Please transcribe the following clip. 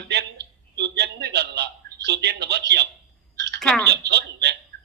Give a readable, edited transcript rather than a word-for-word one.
เด่น สูตรเด่นด้วยกันล่ะ สูตรเด่นแต่ว่าเทียบ ค่ะ เทียบชนไหม